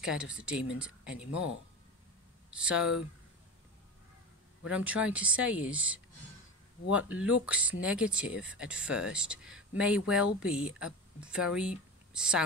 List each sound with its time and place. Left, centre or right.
0.0 s speech: centre
2.5 s speech: centre
4.6 s speech: centre